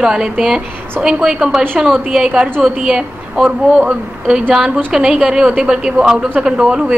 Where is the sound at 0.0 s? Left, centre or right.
Centre.